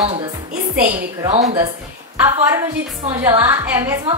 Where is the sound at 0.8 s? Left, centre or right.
Right.